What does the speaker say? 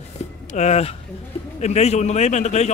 Im gleichen Unternehmen, in der gleichen